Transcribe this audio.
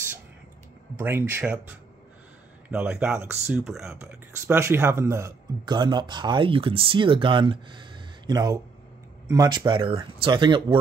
Brainchip. You know, like that looks super epic, especially having the gun up high. You can see the gun, you know, much better. So I think it